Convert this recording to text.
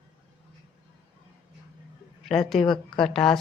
ప్రతి ఒక్క టాస్క్.